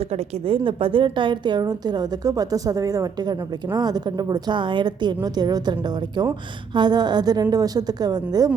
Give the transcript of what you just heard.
கிடைக்கிது. இந்த 18,720க்கு 10% வட்டி கண்டுபிடிக்கணும். அது கண்டுபிடிச்சா 1872 வரைக்கும். அது 2 வருஷத்துக்கு வந்து.